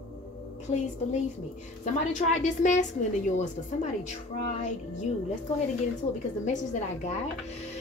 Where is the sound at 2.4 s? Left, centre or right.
Left.